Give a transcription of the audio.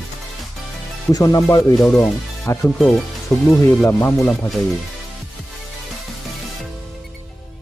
Question number 8आव दं, आथोनखौ सोबलु होयोब्ला मा मुलाम्फा जायो?